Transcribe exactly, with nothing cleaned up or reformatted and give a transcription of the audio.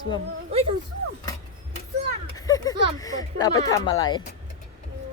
ส้วม อุ้ยถุงส้วมส้วมส้วมเปิดขึ้น เราไปทำอะไร